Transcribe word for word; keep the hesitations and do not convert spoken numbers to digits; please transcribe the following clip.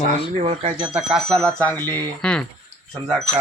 चांगली ओळखायची आता कासाला चांगली. हम्म. समजा.